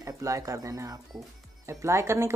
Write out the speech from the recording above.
Apply कर देना है आपको। अप्लाई करने के